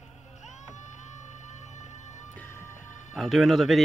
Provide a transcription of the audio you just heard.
I'll do another video.